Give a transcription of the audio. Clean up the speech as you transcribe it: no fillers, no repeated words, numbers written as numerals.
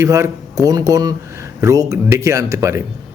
Liver কোন কোন রোগ ডেকে আনতে পারে?